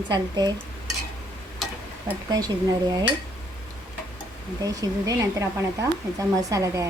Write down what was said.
चालते, पटकन शिजणारी आहे. आता हे शिजू दे, नंतर आपण आता याचा मसाला तयार.